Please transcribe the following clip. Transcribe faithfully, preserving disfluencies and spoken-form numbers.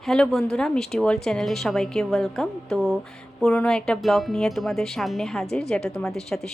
Hello বন্ধুরা, মিষ্টি world চ্যানেলে সবাইকে welcome. তো পুরনো একটা ব্লগ নিয়ে তোমাদের সামনে হাজির, যেটা তোমাদের সাথে।